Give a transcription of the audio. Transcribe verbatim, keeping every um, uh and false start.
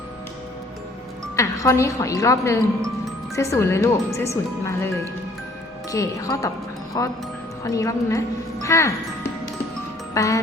อ่ะ ข้อนี้ขออีกรอบหนึ่งเซตศูนย์เลยลูก เซตศูนย์มาเลย โอเค ข้อต่อข้อ ข้อนี้รอบนึงนะห้า แปด